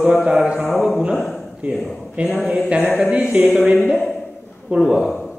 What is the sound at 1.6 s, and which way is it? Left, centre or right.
Speech, right.